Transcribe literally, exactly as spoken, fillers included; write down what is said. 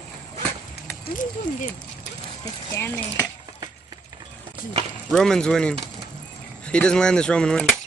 What are you gonna do? Just stand there. Roman's winning. If he doesn't land this, Roman wins.